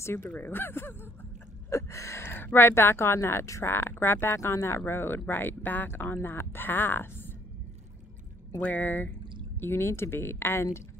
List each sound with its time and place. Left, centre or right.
0.4 s speech: left
1.7 s gasp: left
2.2 s speech: left
8.6 s speech: left
9.6 s speech: left